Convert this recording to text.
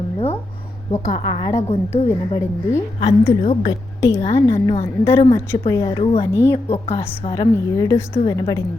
ఒక ఆడ గొంతు వినబడింది. అందులో గట్టిగా నన్ను అందరూ మర్చిపోయారు అని ఒక స్వరం ఏడుస్తూ వినబడింది.